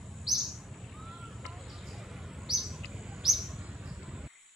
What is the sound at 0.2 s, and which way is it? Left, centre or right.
Bird, centre.